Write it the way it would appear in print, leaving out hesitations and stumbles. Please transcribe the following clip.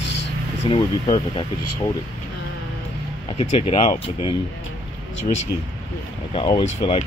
Because then it would be perfect. I could just hold it. I could take it out, but then it's risky. Like I always feel like.